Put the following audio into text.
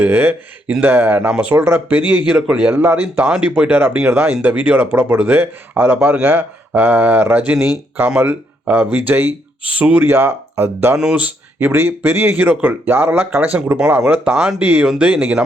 இந்த நம்ம சொல்கிற பெரிய ஹீரோக்கள் எல்லாரையும் தாண்டி போயிட்டார் அப்படிங்கிறது தான் இந்த வீடியோவில் புலப்படுது. அதில் பாருங்கள், ரஜினி, கமல், விஜய், சூர்யா, தனுஷ், இப்படி பெரிய ஹீரோக்கள் யாரெல்லாம் கலெக்ஷன் கொடுப்பாங்களோ அவங்கள தாண்டி வந்து இன்றைக்கி.